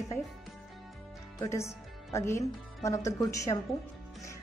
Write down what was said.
It is again one of the good shampoo.